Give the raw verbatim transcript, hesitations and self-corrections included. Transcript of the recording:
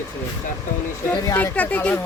চারটা উনিশ। প্রত্যেকটাতে কিন্তু।